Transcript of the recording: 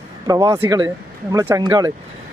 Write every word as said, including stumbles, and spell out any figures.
പ്രവാസികൾ, നമ്മളെ ചങ്കാള്.